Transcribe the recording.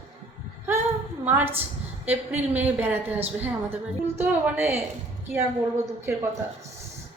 হ্যাঁ, March April May বেড়াতে আসবে। হ্যাঁ, আমাদের বাড়ি ফুল তো মানে কি আর বলবো, দুঃখের কথা।